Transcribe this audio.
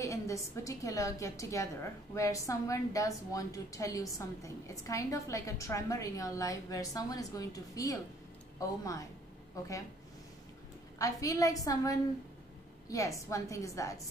In this particular get together where someone does want to tell you something. It's kind of like a tremor in your life where someone is going to feel, oh my, okay. I feel like someone, yes, one thing is that.